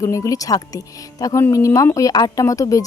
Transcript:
বেগুনিগুলি ছাঁকতে। তখন মিনিমাম ওই 8টা মতো বেজে।